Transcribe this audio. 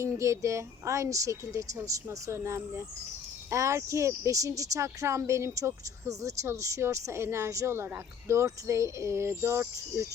Dengede aynı şekilde çalışması önemli. Eğer ki 5. çakram benim çok hızlı çalışıyorsa enerji olarak 4 ve 4, 3,